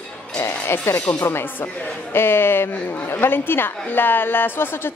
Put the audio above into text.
essere compromesso. Valentina, la sua associazione